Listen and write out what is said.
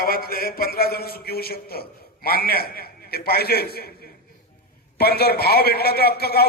गावातले 15 जण सुखी होऊ शकतं, मान्य आहे, ते पाहिजेच. पण जर भाव भेटला तर अख्खं गाव.